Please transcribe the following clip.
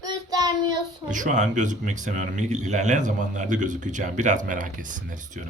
Göstermiyorsun? Şu an gözükmek istemiyorum. İlerleyen zamanlarda gözükeceğim. Biraz merak etsinler istiyorum.